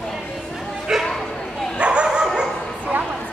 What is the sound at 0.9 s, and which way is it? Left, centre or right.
Bow-wow, centre.